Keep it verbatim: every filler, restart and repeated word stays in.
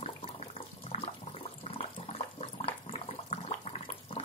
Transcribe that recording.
(no speech)